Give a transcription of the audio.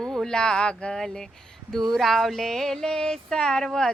लागले, दुरावलेले सर्व.